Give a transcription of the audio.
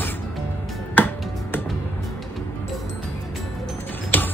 (no speech)